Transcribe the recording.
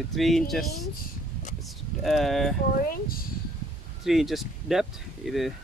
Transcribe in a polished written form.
3 inches, 4 inch, 3 inches depth. இது.